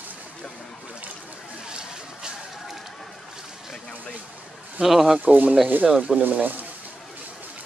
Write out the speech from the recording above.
គោម្នេះទៅពុនម្នេះ។